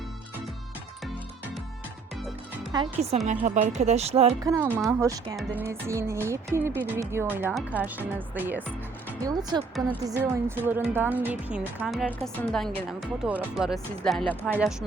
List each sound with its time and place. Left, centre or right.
2.7 s speech: right
4.4 s a woman's voice: centre